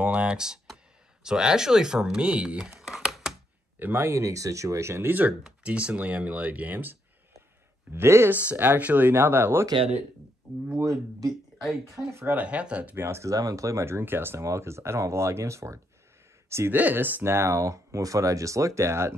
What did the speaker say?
Golnax. So actually for me, in my unique situation, these are decently emulated games. This actually, now that I look at it, would be, I kind of forgot I had that, to be honest, because I haven't played my Dreamcast in a while because I don't have a lot of games for it. See this now, with what I just looked at,